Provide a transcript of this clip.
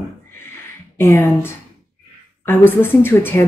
And I was listening to a TED